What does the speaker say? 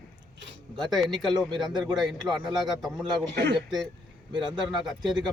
గత ఎన్నికల్లో మీరందరూ కూడా ఇంట్లో అన్నలాగా తమ్ముళ్ళలాగా ఉంటారని చెప్తే మీరందరూ నాకు అత్యధిక.